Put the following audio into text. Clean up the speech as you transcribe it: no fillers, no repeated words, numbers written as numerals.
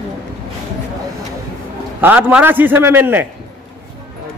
हाथ मारा शीशे में मैंने।